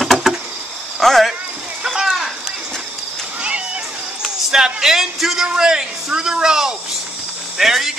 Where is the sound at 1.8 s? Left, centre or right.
Centre.